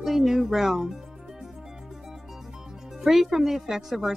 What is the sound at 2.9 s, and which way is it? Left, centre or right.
Speech, centre.